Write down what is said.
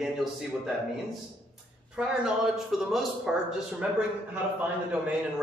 End you'll see what that means. Prior knowledge, for the most part, just remembering how to find the domain and